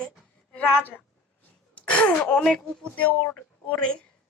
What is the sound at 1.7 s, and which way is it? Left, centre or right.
Speech, centre.